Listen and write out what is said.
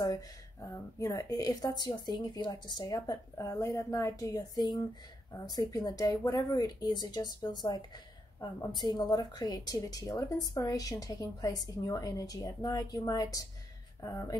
So, you know, if that's your thing, if you like to stay up at late at night, do your thing, sleep in the day, whatever it is, it just feels like I'm seeing a lot of creativity, a lot of inspiration taking place in your energy at night. You might, and